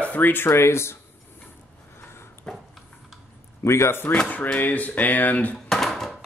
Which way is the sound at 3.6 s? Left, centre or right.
Left.